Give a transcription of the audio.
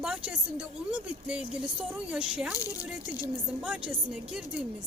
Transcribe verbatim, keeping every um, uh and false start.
Bahçesinde unlu bitle ilgili sorun yaşayan bir üreticimizin bahçesine girdiğimiz